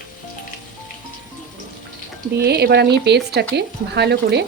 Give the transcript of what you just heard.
দিয়ে এবার আমি এই পেস্টটাকে ভালো করে